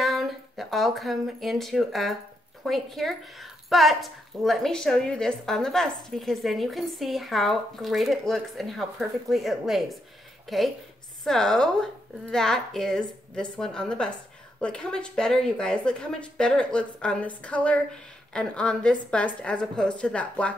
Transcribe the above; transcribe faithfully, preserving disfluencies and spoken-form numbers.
Down, they all come into a point here. But let me show you this on the bust, because then you can see how great it looks and how perfectly it lays. Okay, so that is this one on the bust. Look how much better, you guys. Look how much better it looks on this color and on this bust as opposed to that black.